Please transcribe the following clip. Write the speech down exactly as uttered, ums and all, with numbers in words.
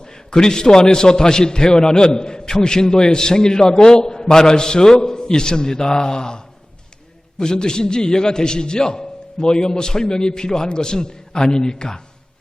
그리스도 안에서 다시 태어나는 평신도의 생일이라고 말할 수 있습니다. 무슨 뜻인지 이해가 되시죠? 뭐 이건 뭐 설명이 필요한 것은 아니니까.